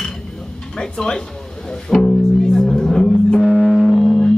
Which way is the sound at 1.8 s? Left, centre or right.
Left.